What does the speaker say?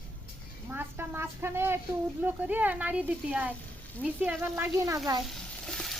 মাছটা মাঝখানে একটু উদলো করে নাড়িয়ে দিতে হয়, নিচে আবার লাগিয়ে না যায়।